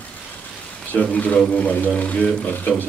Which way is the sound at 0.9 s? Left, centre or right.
Left.